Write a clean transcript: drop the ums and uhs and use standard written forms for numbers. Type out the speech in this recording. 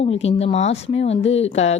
உங்களுக்கு இந்த மாதமே வந்து.